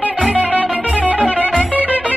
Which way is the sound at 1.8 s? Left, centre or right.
Right.